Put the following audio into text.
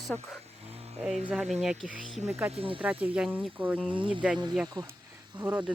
І взагалі ніяких хімікатів, нітратів я ніколи ніде ні в яку городу.